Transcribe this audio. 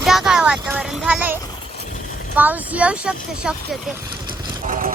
ढगाळ वातावरण झालंय, पाऊस येऊ शकतो शक्यते.